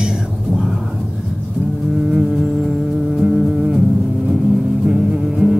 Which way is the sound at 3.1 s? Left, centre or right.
Centre.